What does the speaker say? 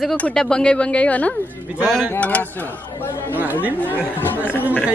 खुट्टा बङ्गाई बङ्गाई होइन।